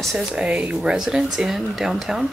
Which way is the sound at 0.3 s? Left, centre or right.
Centre.